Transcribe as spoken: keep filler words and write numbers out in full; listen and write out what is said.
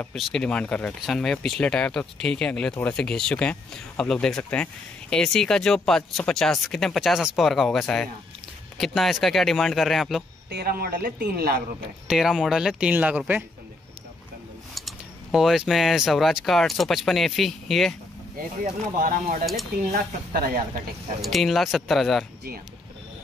आप इसकी डिमांड कर रहे हो किसान भैया? पिछले टायर तो ठीक है, अगले थोड़े से घिस चुके हैं, आप लोग देख सकते हैं। एसी का जो पाँच सौ पचास कितने पचास हॉर्स पावर का होगा शायद, कितना इसका क्या डिमांड कर रहे हैं आप लोग? तेरह मॉडल है, तीन लाख रुपए। तेरह मॉडल है, तीन लाख रुपए। और इसमें स्वराज का आठ सौ पचपन एफ ई, ये एफ ई अपना बारह मॉडल है, तीन लाख सत्तर हज़ार का ट्रैक्टर है। तीन लाख सत्तर हज़ार। जी हाँ।